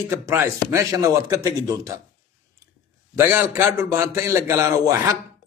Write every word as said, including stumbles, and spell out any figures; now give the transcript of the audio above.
The price. Meeshana waad ka tegi doontaa. Dagaalkaa Dhulbahanta in la galaana waa xaq.